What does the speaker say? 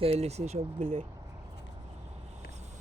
খেয়ে সবগুলোই।